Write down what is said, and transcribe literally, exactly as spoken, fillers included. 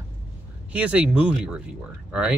He is a movie reviewer, all right?